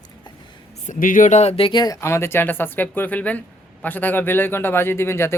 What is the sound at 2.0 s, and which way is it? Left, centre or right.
A man's voice, left.